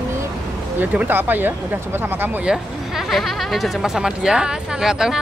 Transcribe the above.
Ya udah tak apa ya, udah jumpa sama kamu ya. Oke, ini udah jumpa sama dia. Nggak tahu.